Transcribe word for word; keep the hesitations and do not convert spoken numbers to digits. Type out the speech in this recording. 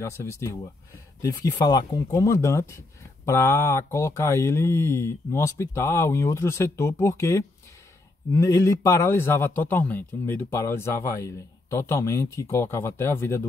Serviço de rua. Teve que falar com o comandante para colocar ele no hospital, em outro setor, porque ele paralisava totalmente. O medo paralisava ele totalmente e colocava até a vida do